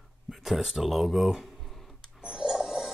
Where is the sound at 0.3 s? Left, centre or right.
Centre.